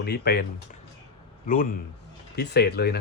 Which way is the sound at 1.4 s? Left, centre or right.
Left.